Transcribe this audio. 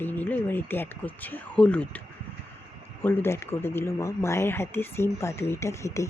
নিল। এবার এতে অ্যাড করছে হলুদ। হলুদ অ্যাড করে দিল মা। মায়ের হাতে সিম পাতুরিটা খেতে।